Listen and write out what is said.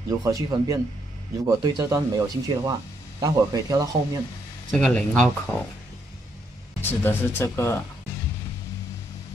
如何去分辨？如果对这段没有兴趣的话，大伙可以跳到后面。这个0号口指的是这个。